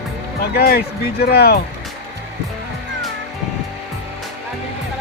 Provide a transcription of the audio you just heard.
Oh guys, video raw.